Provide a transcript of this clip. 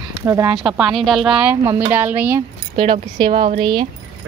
रुद्रांश का पानी डल रहा है, मम्मी डाल रही हैं, पेड़ों की सेवा हो रही है।